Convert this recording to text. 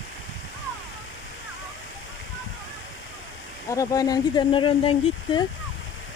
Arabayla gidenler önden gitti.